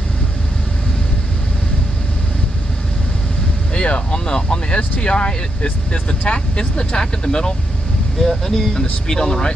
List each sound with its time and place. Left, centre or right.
3.7 s speech: left
8.2 s speech: centre